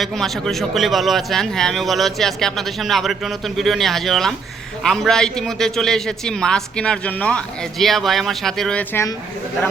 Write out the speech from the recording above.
আলাইকুম, আশা করি সকলেই ভালো আছেন। হ্যাঁ, আমিও ভালো আছি। আজকে আপনাদের সামনে আবার একটু নতুন ভিডিও নিয়ে হাজির হলাম। আমরা ইতিমধ্যে চলে এসেছি মাছ কেনার জন্য। জিয়া ভাই আমার সাথে রয়েছেন, তারা।